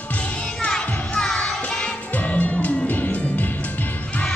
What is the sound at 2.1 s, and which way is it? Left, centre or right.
Music, left.